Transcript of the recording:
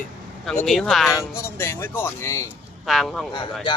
ทางนี้ทาง ก็ต้องแดงไว้ก่อนไง ทางห้องอะไร อย่า